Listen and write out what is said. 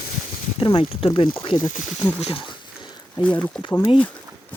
Тримай ту торбинку, кидати тут не будемо. А я руку помию.